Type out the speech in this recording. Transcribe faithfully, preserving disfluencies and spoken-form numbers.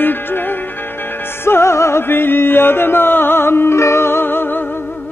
Sa figlia di mamma.